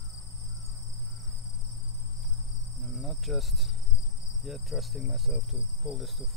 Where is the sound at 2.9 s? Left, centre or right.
Centre.